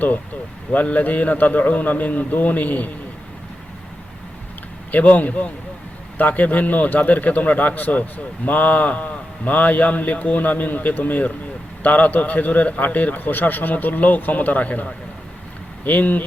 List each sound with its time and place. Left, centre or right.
0.7 s a man's voice: left
4.9 s a man's voice: left